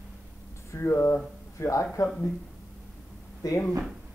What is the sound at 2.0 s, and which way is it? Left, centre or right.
Speech, left.